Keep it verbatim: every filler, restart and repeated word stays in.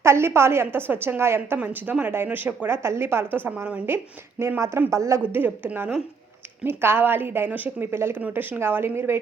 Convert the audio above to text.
తల్లి పాలు ఎంత స్వచ్ఛంగా ఎంత మంచిదో మన డైనోషేక్ కూడా తల్లి పాలతో సమానం అండి. నేను మాత్రం బల్ల గుద్ది చెప్తున్నాను. మీకు కావాలి డైనోషేక్, మీ పిల్లలకి న్యూట్రిషన్ కావాలి, మీరు వెయిట్.